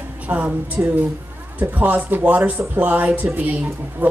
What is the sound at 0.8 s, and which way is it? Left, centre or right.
A man's voice, right.